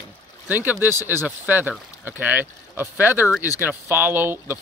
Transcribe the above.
Think of this as a feather, okay? A feather is going to follow the